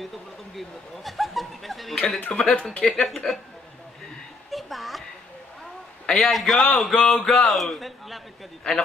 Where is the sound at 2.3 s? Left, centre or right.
Centre.